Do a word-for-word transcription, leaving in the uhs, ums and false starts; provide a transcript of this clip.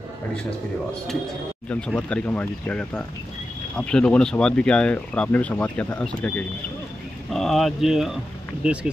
Additional S P Dewas. जनसंवाद कार्यक्रम आयोजित किया गया था, आपसे लोगों ने संवाद भी किया है और आपने भी संवाद किया था, सर क्या कहेंगे? आज प्रदेश के।